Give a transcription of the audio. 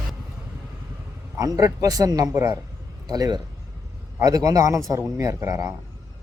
100% நம்புகிறார் தலைவர். அதுக்கு வந்து ஆனந்த் சார் உண்மையாக இருக்கிறாரா?